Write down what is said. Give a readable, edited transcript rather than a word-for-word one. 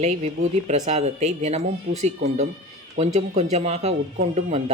விபூதி பிரசாதத்தை தினமும் பூசிக்கொண்டும் கொஞ்சம் கொஞ்சமாக உட்கொண்டும் வந்தார்.